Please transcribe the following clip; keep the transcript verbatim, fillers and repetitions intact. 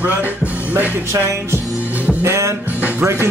Making change and breaking.